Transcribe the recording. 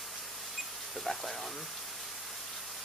Put the backlight on.